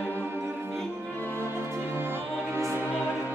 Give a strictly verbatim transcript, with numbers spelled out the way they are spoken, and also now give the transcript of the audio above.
Under vingen och till dagens.